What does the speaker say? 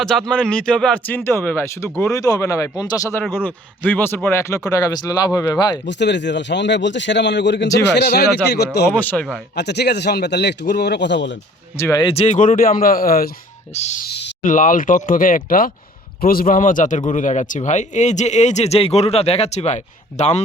জাত মানে নিতে হবে আর চিনতে হবে ভাই, শুধু গরুই তো হবে না ভাই। 50,000-এর গরু 2 বছর পরে 1 লক্ষ টাকা বেচলে লাভ হবে ভাই। বুঝতে পেরেছি। তাহলে শাওন ভাই বলছে সেরা মানের গরু কিন্তু জি ভাই, সেরা সেরা দামে বিক্রি জাত মানে, করতে হবে। অবশ্যই ভাই। আচ্ছা ঠিক আছে শাওন ভাই, তাহলে নেক্সট গরু ব্যাপারে কথা বলেন। জি ভাই, এই যে গরুটি আমরা লাল টকটকে একটা ক্রস ব্রাহ্মা জাতের গরু দেখাচ্ছি ভাই। এই যে যেই গরুটা দেখাচ্ছি ভাই, দাম।